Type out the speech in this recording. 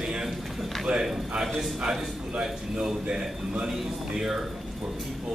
But I just would like to know that the money is there for people.